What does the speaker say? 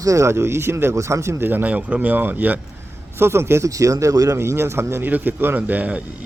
해가지고 2심 되고 3심 되잖아요. 그러면 예, 소송 계속 지연되고 이러면 2년 3년 이렇게 끄는데.